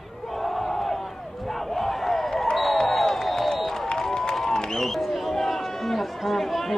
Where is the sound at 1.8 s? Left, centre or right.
Centre.